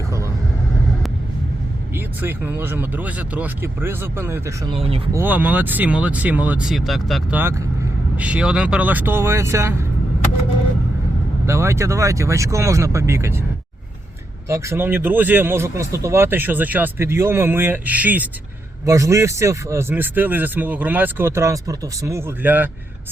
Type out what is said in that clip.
І цих ми можемо, друзі, трошки призупинити, шановні. О, молодці, молодці, молодці. Так. Ще один перелаштовується. Давайте, давайте, в очко можна побікати. Так, шановні друзі, можу констатувати, що за час підйому ми 6 важливців змістили зі смуги громадського транспорту в смугу для